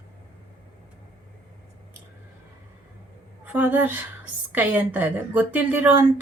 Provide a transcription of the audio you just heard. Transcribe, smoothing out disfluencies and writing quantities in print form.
Father sky ಅಂತ ಇದೆ. ಗೊತ್ತಿಲ್ದಿರೋ.